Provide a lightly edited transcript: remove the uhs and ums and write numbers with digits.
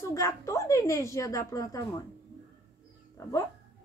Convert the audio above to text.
Sugar toda a energia da planta mãe, tá bom?